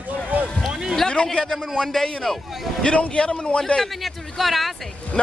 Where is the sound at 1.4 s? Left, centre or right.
Centre.